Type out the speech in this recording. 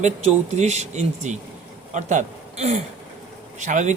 34 ইঞ্চি। অর্থাৎ স্বাভাবিক।